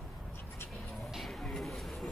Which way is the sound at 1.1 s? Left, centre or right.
Centre.